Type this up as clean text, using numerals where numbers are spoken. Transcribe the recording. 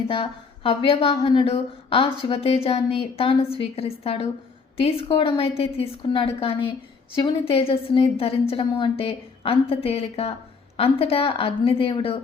మీద హవ్యవాహనుడు ఆ శివతేజాన్ని తాను స్వీకరిస్తాడు. తీసుకోవడమైతే తీసుకున్నాడు, కానీ శివుని తేజస్సుని ధరించడము అంటే అంత తేలిక. అంతటా అగ్నిదేవుడు.